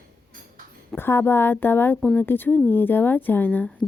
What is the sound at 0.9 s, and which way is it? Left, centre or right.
A woman's voice, left.